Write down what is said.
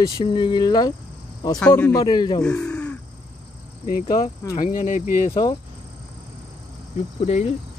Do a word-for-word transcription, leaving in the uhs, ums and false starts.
십육 일 날 어, 서른 마리를 잡았어. 그러니까 응. 작년에 비해서 육분의 일?